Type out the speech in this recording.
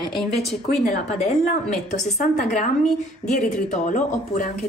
E invece qui nella padella metto 60 grammi di eritritolo oppure anche